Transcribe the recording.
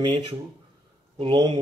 O lombo.